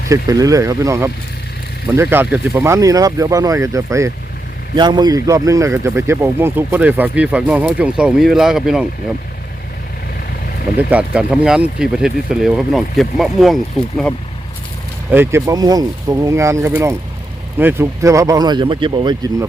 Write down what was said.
เช็คไปเรื่อยๆครับพี่น้องครับ บรรยากาศก็สิประมาณนี้นะครับ เดี๋ยวบ่าวน้อยก็จะไปย่างเมืองอีกรอบนึงนะก็จะไปเก็บออกม่วงสุกพอได้ฝากพี่ฝากน้องเขาช่วงเช้ามีเวลาครับพี่น้องครับ บรรยากาศการทำงานที่ประเทศอิสราเอลครับพี่น้องเก็บมะม่วงสุกนะครับ เอ้ยเก็บมะม่วงส่งโรงงานครับพี่น้อง ไม่สุกแต่ว่าบ่าวน้อยจะมาเก็บเอาไว้กินนะ